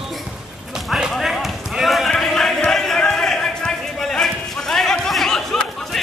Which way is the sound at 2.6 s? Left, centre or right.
Centre.